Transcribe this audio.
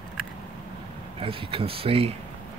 As you can see,